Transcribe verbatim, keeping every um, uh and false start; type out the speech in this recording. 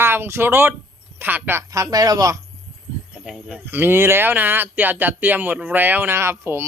ผงชูรสผักอะผักได้แล้วบ่ ก็ได้แล้ว มีแล้วนะฮะเตรียมจัดเตรียมหมดแล้วนะครับผม.